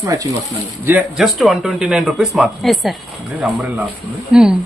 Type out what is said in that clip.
Matching వస్తుంది. Just ₹129 మాత్రమే. Yes sir. ఇది అంబ్రెల్లా వస్తుంది.